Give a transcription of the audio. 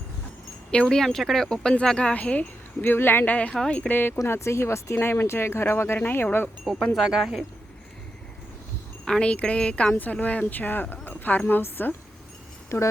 एवढी आमच्याकडे ओपन जागा आहे. व्ह्यू लँड आहे हा. इकडे कुणाचीही वस्ती नाही, म्हणजे घरं वगैरे नाही, एवढं ओपन जागा आहे. आणि इकडे काम चालू आहे आमच्या फार्म हाऊसचं थोडं.